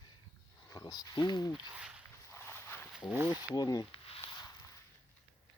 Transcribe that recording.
Ростуть. Ось вони.